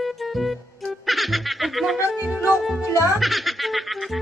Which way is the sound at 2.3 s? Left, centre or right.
Left.